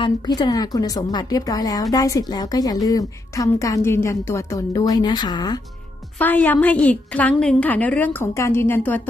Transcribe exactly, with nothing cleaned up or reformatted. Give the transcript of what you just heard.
พิจารณาคุณสมบัติเรียบร้อยแล้วได้สิทธิ์แล้วก็อย่าลืมทำการยืนยันตัวตนด้วยนะคะ ฝ้ายย้ำให้อีกครั้งหนึ่งค่ะในเรื่องของการยืนยันตัวต